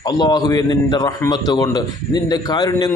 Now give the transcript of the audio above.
അള്ളാഹുവെ, നിന്റെ റഹ്മത്ത് കൊണ്ട്, നിന്റെ കാരുണ്യം.